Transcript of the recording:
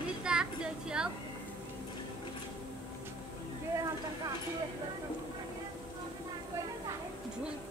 ताक दै छियौ। जे हम तनका झूल।